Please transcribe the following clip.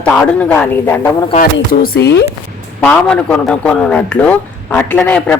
తాడును గాని దండమును కానీ చూసి పామును కొనున్నట్లు అట్లనే.